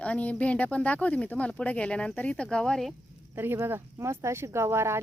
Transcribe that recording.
आणि भेंड्या पण दाखवते मी तुम्हाला पुढे गेल्यानंतर. इथं गवार आहे, तर हे बघा मस्त अशी गवार आली.